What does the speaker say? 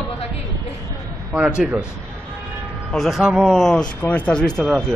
Bueno, chicos, os dejamos con estas vistas de la ciudad.